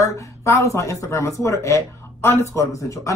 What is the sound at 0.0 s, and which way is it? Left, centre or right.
A man's voice, left.